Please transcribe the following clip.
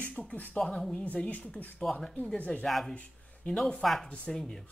Isto que os torna ruins, é isto que os torna indesejáveis, e não o fato de serem negros.